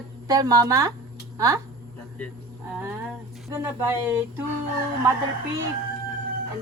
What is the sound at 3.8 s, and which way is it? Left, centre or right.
Speech, centre.